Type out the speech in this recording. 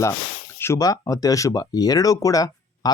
ಶುಭ ಮತ್ತು ಅಶುಭ ಎರಡೂ ಕೂಡ.